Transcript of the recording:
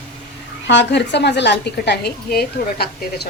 हा घरचं माझं लाल तिखट आहे, हे थोडं टाकते त्याच्यामध्ये.